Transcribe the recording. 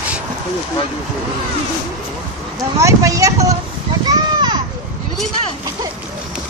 Давай, поехала. Пока! Евелина!